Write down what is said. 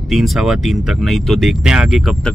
3, 3:15 तक, नहीं तो देखते हैं आगे कब तक।